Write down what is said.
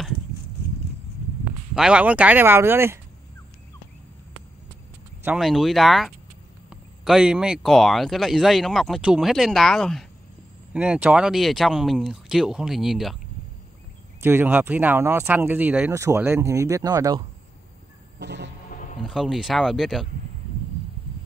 Lại gọi con cái này vào nữa đi. Trong này núi đá, cây mấy cỏ, cái loại dây nó mọc nó trùm hết lên đá rồi. Nên là chó nó đi ở trong mình chịu không thể nhìn được. Trừ trường hợp khi nào nó săn cái gì đấy nó sủa lên thì mới biết nó ở đâu. Không thì sao mà biết được.